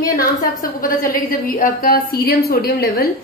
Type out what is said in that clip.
नाम से आप सबको पता चल रहा है कि जब आपका serum sodium level